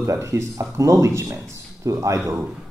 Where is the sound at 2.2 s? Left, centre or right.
Right.